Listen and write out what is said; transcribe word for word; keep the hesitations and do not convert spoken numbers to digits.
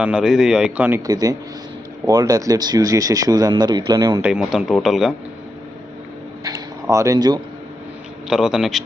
అన్నారు. ఇది ఐకానిక్, ఇది world athletes use చేసే షూస్ అందరూ ఇట్లానే ఉంటాయి మొత్తం టోటల్గా. ఆరెంజ్ తర్వాత నెక్స్ట్.